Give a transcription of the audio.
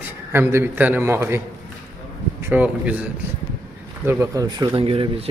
Hem de bir tane mavi. Çok güzel. Dur bakalım şuradan görebilecek.